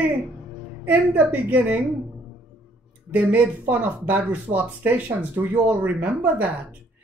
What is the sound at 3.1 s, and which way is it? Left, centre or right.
Speech, right.